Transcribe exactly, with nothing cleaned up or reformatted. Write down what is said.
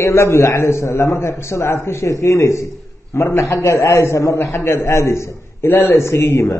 Nabiga calayhi sala markaa qisada aada ka sheekeynaysid, marna xaggaad aadaysa, marna xaggaad aadaysa, ilaa la isaga yimaado.